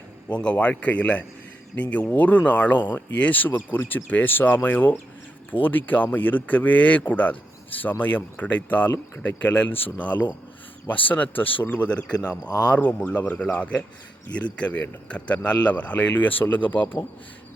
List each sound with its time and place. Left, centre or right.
0.3 s speech: left